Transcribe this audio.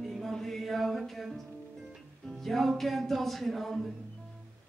Iemand die jou herkent, jou kent als geen ander.